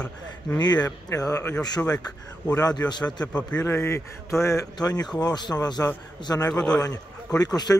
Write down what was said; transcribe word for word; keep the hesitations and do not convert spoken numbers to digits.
Nije još uvek uradio sve te papire i to je, to je njihova osnova za, za negodovanje. Koliko ste